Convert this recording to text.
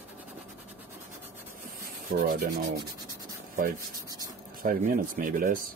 For, I don't know, five minutes, maybe less.